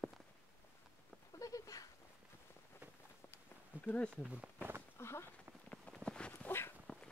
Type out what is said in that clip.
Подожди. Убирайся. Ага. Ой.